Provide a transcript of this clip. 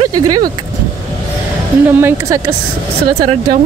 እግሬ በቃ እንደማይንቀሳቀስ ስለተረዳሁ።